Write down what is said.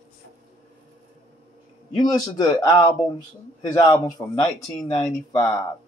You listen to his albums from 1995.